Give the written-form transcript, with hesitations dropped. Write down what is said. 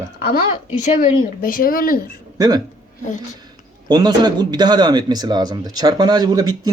Ama 3'e bölünür, 5'e bölünür. Değil mi? Evet. Ondan sonra bu bir daha devam etmesi lazımdı. Çarpan ağacı burada bittiğinde.